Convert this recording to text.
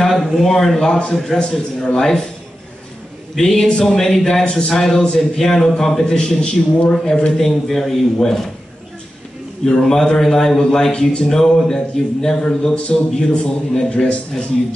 Had worn lots of dresses in her life. Being in so many dance recitals and piano competitions, she wore everything very well. Your mother and I would like you to know that you've never looked so beautiful in a dress as you